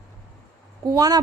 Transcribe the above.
કૂવાના.